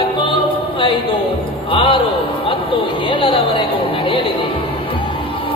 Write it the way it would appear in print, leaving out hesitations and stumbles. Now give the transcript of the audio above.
4, 5, 6 ಮತ್ತು 7ರವರೆಗೂ ನಡೆಯಲಿದೆ.